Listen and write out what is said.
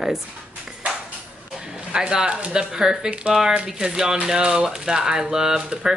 Guys, I got the Perfect Bar because y'all know that I love the